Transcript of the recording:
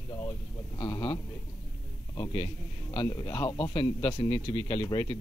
Is what this is going to be. Okay. And how often does it need to be calibrated?